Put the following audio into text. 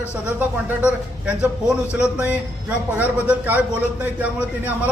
सदरचा contractor यांचा phone उचलत नाही किंवा पगारबद्दल काय बोलत नाही, त्यामुळे त्यांनी आम्हाला.